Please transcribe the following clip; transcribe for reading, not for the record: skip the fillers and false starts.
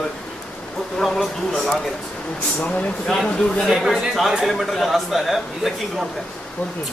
वो थोड़ा मतलब दूर है, लॉन्ग आइलैंड से। लॉन्ग आइलैंड से कितना दूर जाना है? 4 किलोमीटर का रास्ता है, ट्रैकिंग रूट है। 4 किलोमीटर।